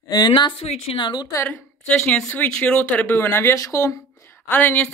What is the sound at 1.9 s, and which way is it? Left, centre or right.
A woman's voice, centre.